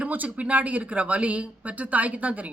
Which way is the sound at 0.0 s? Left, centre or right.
Right.